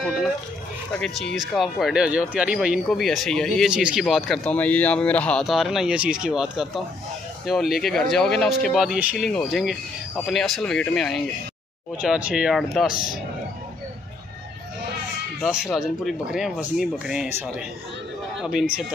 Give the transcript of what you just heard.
Foot ना, ताकि चीज़ का आपको आइडिया हो जाए। और तैयारी भाई इनको भी ऐसे ही है। ये चीज़ की बात करता हूँ मैं, ये यहाँ पे मेरा हाथ आ रहा है ना, ये चीज़ की बात करता हूँ। जब लेके घर जाओगे ना उसके बाद ये शीलिंग हो जाएंगे, अपने असल वेट में आएंगे। 2 4 6 8 10 10 राजनपुरी बकरे हैं, वज़नी बकरे हैं ये सारे। अब इनसे।